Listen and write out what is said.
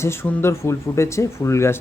সুন্দর ফুল ফুটেছে, ফুল গাছ।